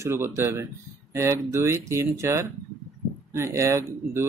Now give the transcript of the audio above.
শুরু করতে হবে। 1 2 3 4, 1 2।